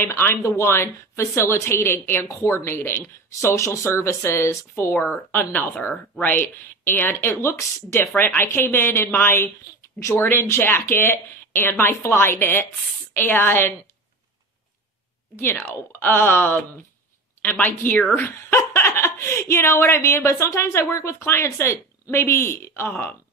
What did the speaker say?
I'm the one facilitating and coordinating social services for another, right? And it looks different. I came in my Jordan jacket and my Flyknits and, you know, and my gear, you know what I mean? But sometimes I work with clients that maybe,